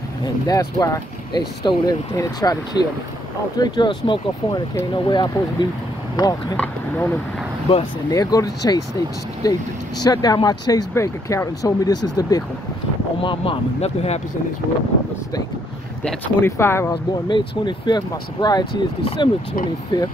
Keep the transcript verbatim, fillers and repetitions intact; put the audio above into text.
And that's why they stole everything and tried to kill me. I don't drink, drugs, smoke, or fornicate. No way I'm supposed to be walking and on the bus. And there go the Chase. They, they shut down my Chase bank account and told me this is the big one. On my mama. Nothing happens in this world by mistake. That twenty-five, I was born May twenty-fifth. My sobriety is December twenty-fifth.